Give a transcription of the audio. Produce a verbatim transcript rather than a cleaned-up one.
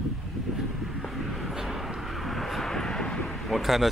我看到。